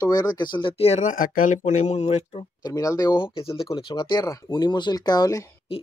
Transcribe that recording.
Verde, que es el de tierra. Acá le ponemos nuestro terminal de ojo, que es el de conexión a tierra. Unimos el cable y